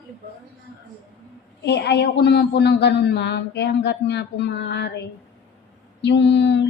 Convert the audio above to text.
Iba na ano. Eh, ayaw ko naman po ng ganun, ma'am. Kaya hanggat nga po maaari. Yung